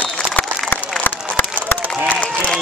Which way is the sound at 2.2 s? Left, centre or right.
Centre.